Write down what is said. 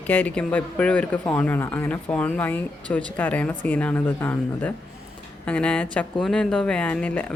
കഴിക്കാതിരിക്കുമ്പോൾ എപ്പോഴും ഇവർക്ക് ഫോൺ വേണം. അങ്ങനെ ഫോൺ വാങ്ങി ചോദിച്ച് കരയണ സീനാണിത് കാണുന്നത്. അങ്ങനെ ചക്കൂന് എന്തോ വാനില.